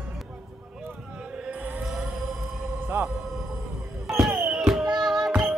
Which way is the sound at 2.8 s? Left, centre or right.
Right.